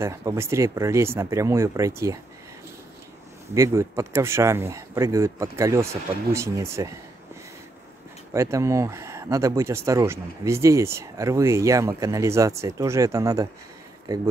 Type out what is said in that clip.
Побыстрее пролезть, напрямую пройти. Бегают под ковшами, прыгают под колеса, под гусеницы. Поэтому надо быть осторожным. Везде есть рвы, ямы, канализации. Тоже это надо как бы.